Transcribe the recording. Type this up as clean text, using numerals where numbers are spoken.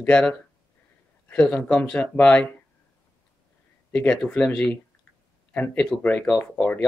Together, a third one comes by, they get too flimsy and it will break off, or the